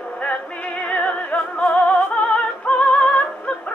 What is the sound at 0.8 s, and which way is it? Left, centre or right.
Music, left.